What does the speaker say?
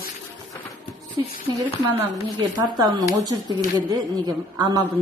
Сөйтіп не керек, мана неге порталының очереди келгенде, неге амалдың.